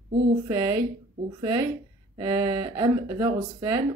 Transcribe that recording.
Ufay, ufay, M d aɣezfan.